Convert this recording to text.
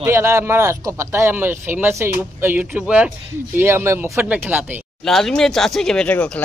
हमारा उसको पता है हम फेमस है यूट्यूबर, ये हमें मुफ्त में खिलाते हैं। लाजमी है चाचे के बेटे को खिला।